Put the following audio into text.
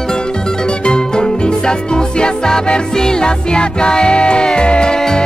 Con mis astucias a ver si la hacía caer.